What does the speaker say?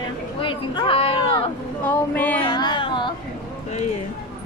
我已经拆了。 Oh man. 可以。